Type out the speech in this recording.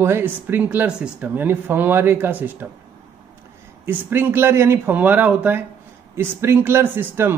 वो है sprinkler system, यानी फव्वारे का सिस्टम। स्प्रिंकलर यानी फव्वारा होता है। Sprinkler system.